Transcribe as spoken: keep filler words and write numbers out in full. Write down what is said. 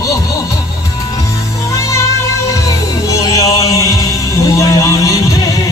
我要你，我要你，我要你。